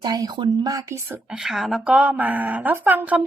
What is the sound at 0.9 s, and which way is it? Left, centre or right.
Speech, right.